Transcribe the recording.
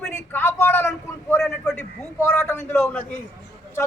భూమిని కాపాడాలనుకుని కోరేనటువంటి భూ పోరాటం ఇందులో ఉన్నది.